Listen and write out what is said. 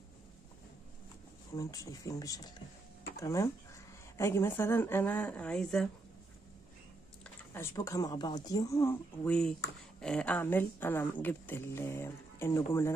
زي ما أنتم شايفين بالشكل ده. تمام. اجي مثلا أنا عايزه اشبكها مع بعضيهم واعمل، أنا جبت النجوم اللي أنا.